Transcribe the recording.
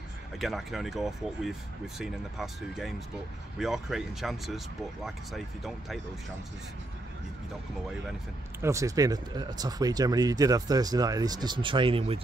Again, I can only go off what we've seen in the past two games, but we are creating chances. But like I say, if you don't take those chances, you don't come away with anything. And obviously, it's been a tough week generally. You did have Thursday night, at least do some training with